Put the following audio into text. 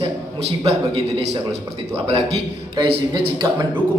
Musibah bagi Indonesia kalau seperti itu. Apalagi rezimnya jika mendukung.